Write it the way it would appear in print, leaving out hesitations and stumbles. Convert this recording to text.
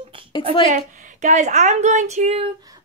It's like, guys, I'm going to.